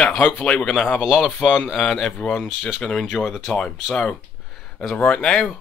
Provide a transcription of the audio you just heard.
Yeah, hopefully we're going to have a lot of fun and everyone's just going to enjoy the time. So, as of right now,